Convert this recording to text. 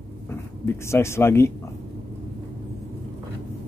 Big size lagi.